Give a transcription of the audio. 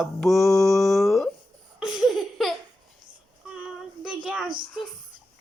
Abo. Dégage.